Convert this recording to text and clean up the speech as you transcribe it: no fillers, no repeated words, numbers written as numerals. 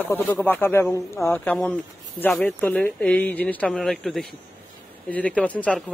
কতটুকু বাঁকাবে এবং কেমন যাবে, তাহলে এই জিনিসটা আমরা একটু দেখি। এই যে দেখতে পাচ্ছেন চার।